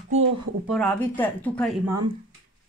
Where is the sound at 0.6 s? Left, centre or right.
Centre.